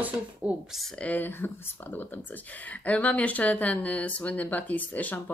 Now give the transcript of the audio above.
Ups, spadło tam coś. Mam jeszcze ten słynny Batiste szampon.